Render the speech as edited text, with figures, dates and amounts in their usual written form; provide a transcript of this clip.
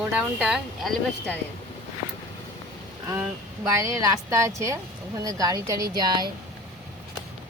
গোডাউনটা অ্যালবেস্টারের, আর বাইরে রাস্তা আছে, ওখানে গাড়ি টাড়ি যায়।